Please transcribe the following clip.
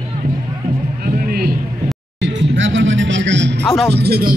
आउनु आउनु।